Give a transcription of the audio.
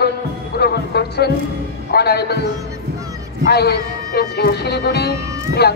গ্রহণ করছেন honourable IAS SDO Siliguri.